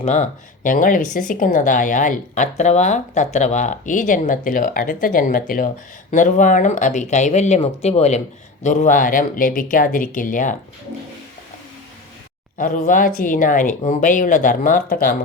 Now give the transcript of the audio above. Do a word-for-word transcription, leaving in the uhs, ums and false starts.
ഞങ്ങൾ വിശ്വസിക്കുന്നതായാൽ, അത്രവാ തത്രവാ ഈ ജന്മത്തിലോ അടുത്ത ജന്മത്തിലോ, നിർവാണം അപി കൈവല്യമുക്തി പോലും, ദുർവാരം ലഭിക്കാതിരിക്കില്ല. അർവാചീനാനി മുമ്പെയുള്ള ധർമാർത്ഥകാമ.